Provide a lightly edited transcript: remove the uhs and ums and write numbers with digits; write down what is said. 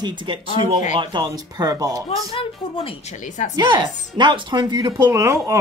To get two alt art dons per box. Well, I'm glad we pulled one each at least. That's nice. Now it's time for you to pull an alt art.